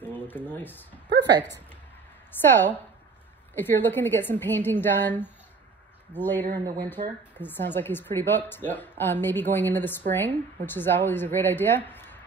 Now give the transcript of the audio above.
Looking nice. Perfect. So if you're looking to get some painting done later in the winter, because it sounds like he's pretty booked. Yep. Maybe going into the spring, which is always a great idea.